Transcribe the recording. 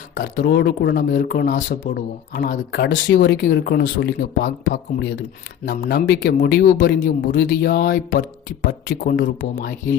கர்த்தரோடு கூட நம்ம இருக்கணும்னு ஆசைப்படுவோம். ஆனால் அது கடைசி வரைக்கும் இருக்கணும்னு சொல்லி இங்கே பார்க்க முடியாது. நம் நம்பிக்கை முடிவு பரிந்தியும் உறுதியாய் பற்றி கொண்டிருப்போம் ஆகில்.